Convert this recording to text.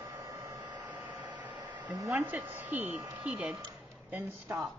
And once it's heated, then stop.